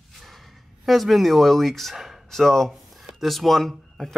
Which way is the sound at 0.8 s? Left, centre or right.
Centre.